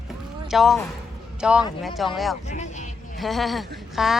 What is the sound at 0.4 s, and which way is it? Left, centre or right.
A man's voice, centre.